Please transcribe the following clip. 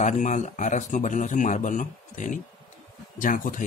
તાજમહાલ આરસનો બનેલો છે, માર્બલનો, તો એની ઝાંખો થઈ.